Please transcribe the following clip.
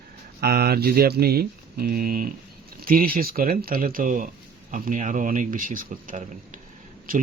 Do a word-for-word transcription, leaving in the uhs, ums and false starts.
আর যদি আপনি তিরিশ ইউজ করেন তাহলে তো আপনি আরও অনেক বেশি ইউজ করতে পারবেন।